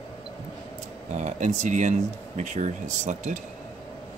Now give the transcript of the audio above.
NCDN, make sure is selected.